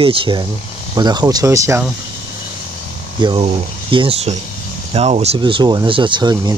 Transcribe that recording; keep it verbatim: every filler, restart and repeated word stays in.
月前，我的后车厢有淹水，然后我是不是说我那时候车里面？